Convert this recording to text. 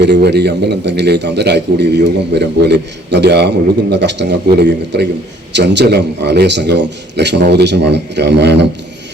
വഴി അമ്പലം തന്നിലെ തന്തരായി കൂടി വിയോഗം വരും പോലെ നദ്യാമൊഴുകുന്ന കഷ്ടങ്ങൾ പോലെയും ഇത്രയും ചഞ്ചലം ആലയ സംഗമം. ലക്ഷ്മണോപദേശമാണ് രാമായണം.